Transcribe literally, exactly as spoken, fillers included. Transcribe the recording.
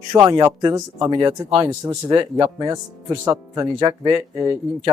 Şu an yaptığınız ameliyatın aynısını size yapmaya fırsat tanıyacak ve e, imkan.